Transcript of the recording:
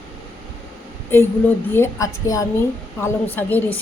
এইগুলো দিয়ে আজকে আমি পালং শাকের রেসিপি।